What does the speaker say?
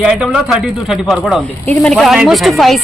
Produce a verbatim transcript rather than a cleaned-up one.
ఈ ఐటమ్ లో thirty two thirty four కూడా ఉంది. ఇది మనకి ఆల్మోస్ట్ ఫైవ్.